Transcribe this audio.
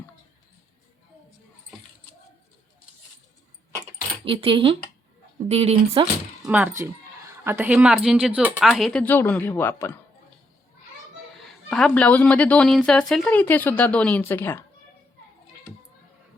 इथेही 1.5 inch margin. आता हे मार्जिन जे जो आहे ते जोडून घेऊ आपण. पहा, ब्लाऊजमध्ये 2 इंच असेल तर इथे सुद्धा 2 इंच घ्या.